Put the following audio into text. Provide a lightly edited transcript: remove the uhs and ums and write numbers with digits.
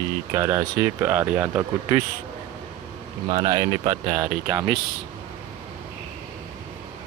Garasi Pak Haryanto Kudus, dimana ini pada hari Kamis.